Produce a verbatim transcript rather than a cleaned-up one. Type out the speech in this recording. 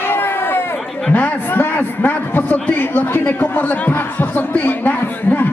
नाच नाच नाच बसन्ती, लट्किने कम्मरले भात बसन्ती, नाच नाच।